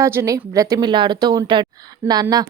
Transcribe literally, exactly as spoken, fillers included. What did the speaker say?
రాజుని బ్రతిమిలాడుతూ ఉంటాడు. నాన్న.